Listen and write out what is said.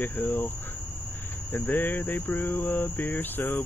Hill, and there they brew a beer so